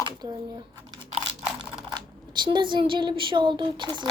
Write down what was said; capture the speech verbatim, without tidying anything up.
Gibi görünüyor. İçinde zincirli bir şey olduğu kesin.